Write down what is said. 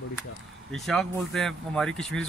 इशाक बोलते हैं हमारी कश्मीर।